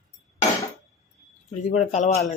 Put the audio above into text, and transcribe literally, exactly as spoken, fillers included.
ఇప్పుడు ఇది కూడా కలవాలి.